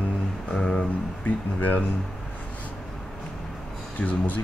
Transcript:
Bieten werden. Diese Musik.